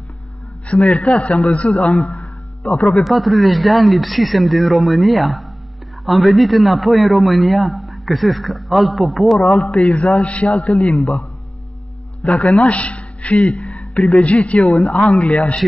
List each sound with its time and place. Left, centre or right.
0.7 s a man's voice: left
2.0 s music: left
2.7 s speech: centre
3.0 s speech: centre
9.6 s a man's voice: left
10.5 s a man's voice: centre
12.3 s a man's voice: left